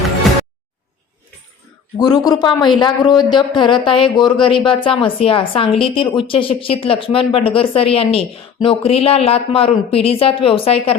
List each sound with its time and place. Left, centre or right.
2.0 s speech: centre